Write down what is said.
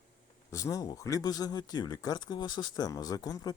Знову хлібозаготівлі, карткова система, закон про.